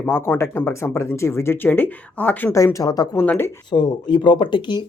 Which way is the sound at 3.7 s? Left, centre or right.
Left.